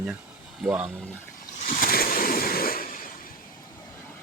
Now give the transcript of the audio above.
Niya. Buhangin niya.